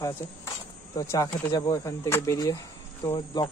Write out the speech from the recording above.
আছে, তো চা খেতে যাবো এখান থেকে বেরিয়ে। তো ব্লগ।